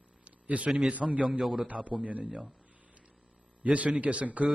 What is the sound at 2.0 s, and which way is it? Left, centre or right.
Speech, right.